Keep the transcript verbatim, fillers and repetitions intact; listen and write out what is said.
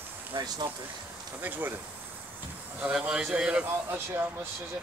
Nee, snap ik. Gaat niks worden. Gaat helemaal niet weer. Als je anders zegt.